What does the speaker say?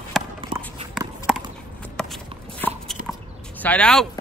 Side out.